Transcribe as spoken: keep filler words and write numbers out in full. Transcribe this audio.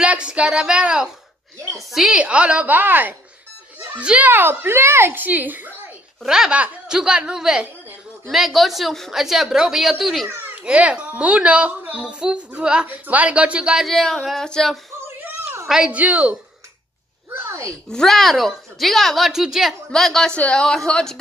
Flex Caravero. Sí, all vai. Gio Plexi. Raba, Chuganuve. Me gochu, acha bro bioturi. Yeah, Muno, Mufufa, Marigo Chugaje, I do. Raro, Jiga what you get, my gosh.